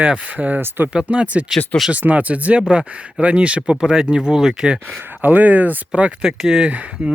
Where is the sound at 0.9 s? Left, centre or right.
Right.